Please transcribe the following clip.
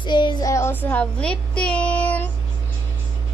Is I also have lip tint.